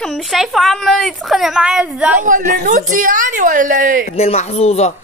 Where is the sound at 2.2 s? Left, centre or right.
Right.